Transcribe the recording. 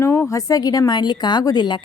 ಹೊಸ ಗಿಡ ಮಾಡಲಿಕ್ಕೆ ಆಗೋದಿಲ್ಲ.